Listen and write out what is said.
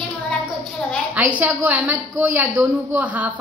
आपको अच्छा लगा है। आयशा को, अहमद को या दोनों को हाफ।